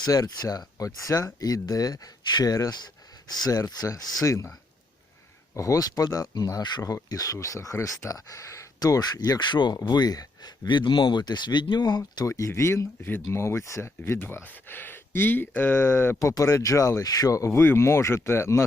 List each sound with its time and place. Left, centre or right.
0.0 s speech: left
3.3 s speech: left
5.5 s speech: left
6.8 s speech: left
9.4 s speech: left
10.7 s speech: left
12.3 s speech: left
16.2 s speech: left